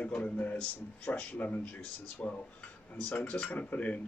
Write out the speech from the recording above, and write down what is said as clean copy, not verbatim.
got in there is some fresh lemon juice as well. And so I'm just going to put in